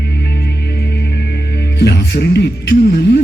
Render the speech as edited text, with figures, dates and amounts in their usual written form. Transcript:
ലാസറിന്റെ ഏറ്റവും നല്ല